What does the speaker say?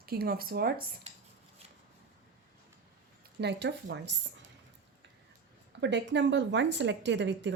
King of Swords, Knight of Wands. അപ്പോൾ deck number 1 select ചെയ്ത വ്യക്തികൾ.